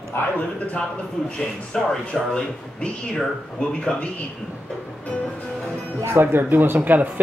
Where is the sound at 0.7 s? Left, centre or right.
Left.